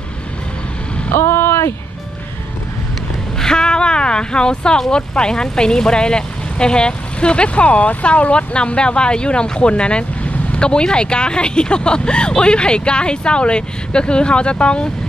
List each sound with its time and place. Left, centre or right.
1.1 s vehicle: left
3.3 s a sound: centre
4.9 s speech: left